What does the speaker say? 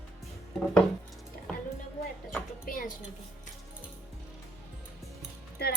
আলু নেবো, একটা ছোট পেঁয়াজ নেবো। তার।